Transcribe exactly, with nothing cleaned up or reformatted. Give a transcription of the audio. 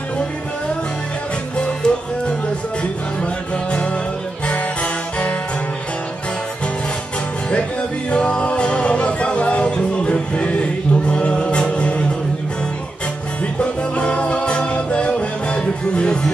Ruminando e assim vou tocando essa vida amarga. É que a viola fala alto no meu peito, mãe. E toda moda é o remédio pro meu.